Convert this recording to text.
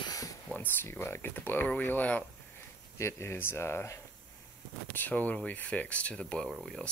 Once you get the blower wheel out, it is totally fixed to the blower wheel.